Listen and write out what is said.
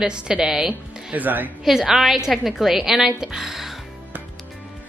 Today. His eye. His eye, technically. And I.